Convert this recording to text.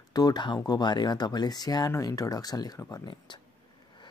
त्यो ठाउँको बारेमा तपाईँले सानो इन्ट्रोडक्सन लेख्नुपर्ने हुन्छ।